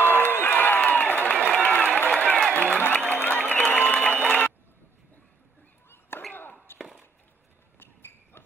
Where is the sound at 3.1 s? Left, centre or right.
Left.